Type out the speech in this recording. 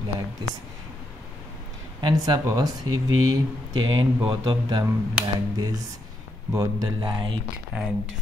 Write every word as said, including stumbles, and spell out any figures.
Like this. And suppose if we turn both of them like this, both the like and